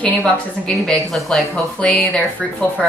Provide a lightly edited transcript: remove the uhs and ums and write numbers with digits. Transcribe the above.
Candy boxes and goodie bags look like. Hopefully they're fruitful for